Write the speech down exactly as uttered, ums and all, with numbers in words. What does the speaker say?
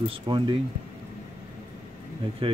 Responding. Okay.